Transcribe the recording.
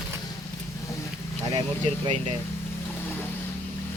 തല മുറിച്ചെടുക്കറ അതിന്റെ.